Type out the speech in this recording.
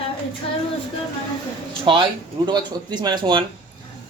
6 whole square minus 1। 6 root over 36 minus 1।